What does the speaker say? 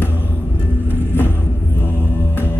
(no speech)